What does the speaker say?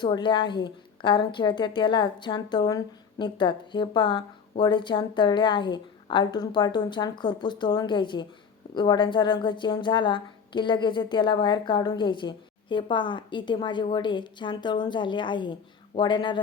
सोडले आहे, कारण खेळत्या तेलात छान तळून निघतात. हे पहा, वडे छान तळले आहे. आलटून पालटून छान खरपूस तळून घ्यायचे. वड्यांचा रंग चेंज झाला की लगेच तेलाबाहेर काढून घ्यायचे. हे पहा, इथे माझे वडे छान तळून झाले आहे. वड्यांना.